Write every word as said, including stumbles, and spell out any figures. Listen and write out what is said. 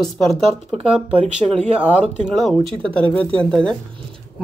ಸ್ಪರ್ಧಾತ್ಮಕ ಪರೀಕ್ಷೆಗಳಿಗೆ ಆರು ತಿಂಗಳ ಉಚಿತ ತರಬೇತಿ ಅಂತ ಇದೆ.